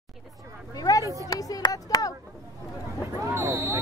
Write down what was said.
Be ready, GC, let's go.